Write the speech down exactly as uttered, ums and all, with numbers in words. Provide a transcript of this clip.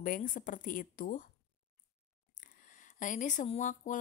Seperti itu. Nah, ini semua aku